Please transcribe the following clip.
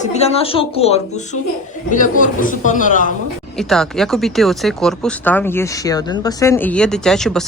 Біля нашого корпусу, біля корпусу "Панорама". І так, як обійти оцей корпус, там є ще один басейн і є дитячий басейн.